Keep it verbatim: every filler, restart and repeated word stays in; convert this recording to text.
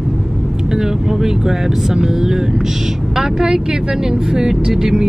And then we'll probably grab some lunch. I pay Kevin in food to do me.